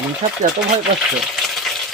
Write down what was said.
সাপকে এত ভয় পাচ্ছে।